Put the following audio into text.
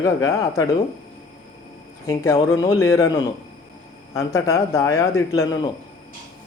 అతడు ఇంకెవరునూ లేరనును. అంతట దాయాదిట్లనెను.